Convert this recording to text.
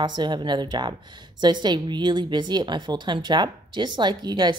Also have another job. So I stay really busy at my full-time job, just like you guys.